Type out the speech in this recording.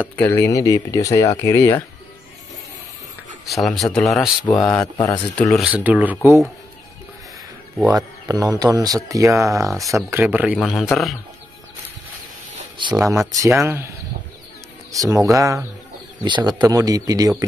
Kali ini di video saya akhiri ya. Salam satu laras buat para sedulur-sedulurku, buat penonton setia subscriber Iman Hunter. Selamat siang. Semoga bisa ketemu di video-video.